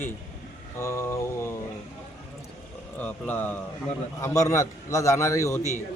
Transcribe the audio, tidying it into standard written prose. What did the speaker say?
आपला अंबरनाथला जाणारी होती.